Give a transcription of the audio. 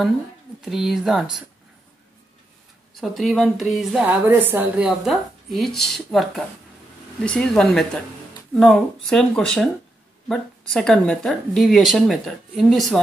3 is the answer. So 313 is the average salary of the each worker. This is one method. Now same question but second method, deviation method. In this one,